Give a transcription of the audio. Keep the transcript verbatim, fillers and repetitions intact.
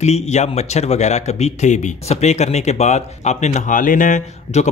या मच्छर वगैरह कभी थे भी। स्प्रे करने के बाद आपने नहा लेना है, जो।